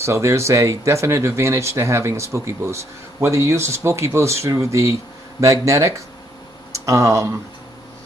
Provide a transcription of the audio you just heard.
So there's a definite advantage to having a Spooky Boost. Whether you use the Spooky Boost through the magnetic